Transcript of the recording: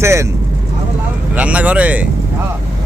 রান্নাঘরে।